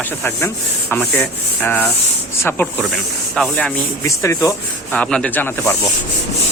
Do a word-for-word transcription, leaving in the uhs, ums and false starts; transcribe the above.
পাশে থাকবেন, আমাকে সাপোর্ট করবেন, তাহলে আমি বিস্তারিত আপনাদের জানাতে পারবো।